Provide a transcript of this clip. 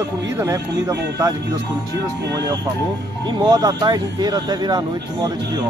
Comida, né? Comida à vontade aqui das comitivas, como o Manuel falou. E moda a tarde inteira até virar a noite, moda de viola.